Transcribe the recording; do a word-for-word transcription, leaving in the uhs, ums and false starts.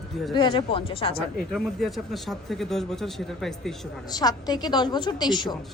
দুই হাজার পঞ্চাশ, আচ্ছা। আবার এটার মধ্যে আছে আপনার সাত থেকে দশ বছর, সেটার প্রাইস তেইশশো টাকা। সাত থেকে দশ বছর তেইশশো।